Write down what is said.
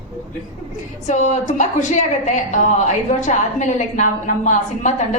So ತುಂಬಾ ಖುಷಿ ಆಗುತ್ತೆ. 5 ವರ್ಷ ಆದ್ಮೇಲೆ ಲೈಕ್ ನಾವ್ ನಮ್ಮ ಸಿನಿಮಾ ತಂಡ.